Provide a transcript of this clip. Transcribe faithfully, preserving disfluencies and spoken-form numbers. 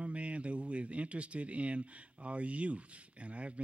Man who is interested in our youth, and I've been.